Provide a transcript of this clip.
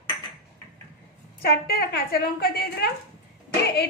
4টে কাঁচা লঙ্কা দিয়ে দিলাম। দিয়ে।